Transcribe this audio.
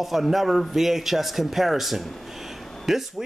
Another VHS comparison. This week.